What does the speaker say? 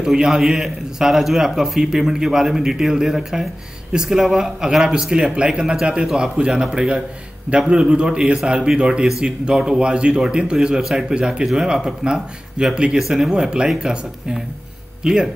तो यहाँ ये सारा जो है आपका फ़ी पेमेंट के बारे में डिटेल दे रखा है। इसके अलावा अगर आप इसके लिए अप्लाई करना चाहते हैं तो आपको जाना पड़ेगा www.asrb.ac.org.in। तो इस वेबसाइट पर जाके जो है आप अपना जो एप्लीकेशन है वो अप्लाई कर सकते हैं। क्लियर।